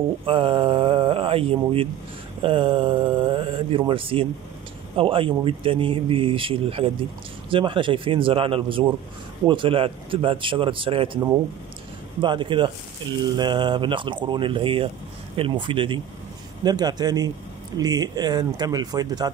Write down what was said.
اي مبيد بيروميثرين أو اي مبيد تاني بيشيل الحاجات دي. زي ما إحنا شايفين زرعنا البذور وطلعت بقت شجرة سريعة النمو. بعد كده بناخد القرون اللي هي المفيدة دي. نرجع تاني نكمل الفوائد بتاعت.